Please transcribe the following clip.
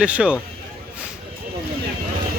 100।